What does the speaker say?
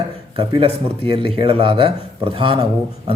ಕಪಿಲ ಸ್ಮೃತಿಯಲ್ಲಿ ಹೇಳಲಾದ ಪ್ರಧಾನವು.